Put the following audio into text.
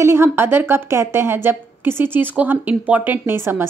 हम अदर कब कहते हैं? जब किसी चीज़ को हम इम्पोर्टेंट नहीं समझते।